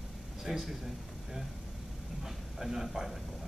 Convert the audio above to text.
Sí, yeah. I'm not bilingual.